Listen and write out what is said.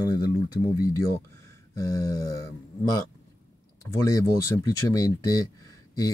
Dell'ultimo video, ma volevo semplicemente e